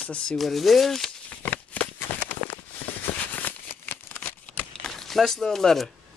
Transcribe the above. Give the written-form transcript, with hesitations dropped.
Let's see what it is. Nice little letter.